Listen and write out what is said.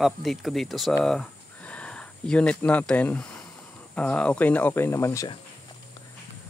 Update ko dito sa unit natin, okay na okay naman siya.